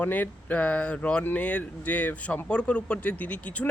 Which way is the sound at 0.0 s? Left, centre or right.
Left.